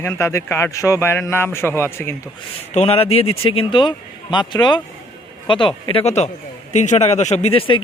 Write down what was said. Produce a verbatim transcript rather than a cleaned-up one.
দেখেন তাদের কার্ড সহ বাইরের নাম সহ আছে কিন্তু। তো ওনারা দিয়ে দিচ্ছে কিন্তু মাত্র কত? এটা কত? তিনশো টাকা। দর্শক, বিদেশ থেকে।